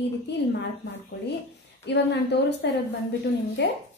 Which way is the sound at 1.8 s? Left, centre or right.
Left.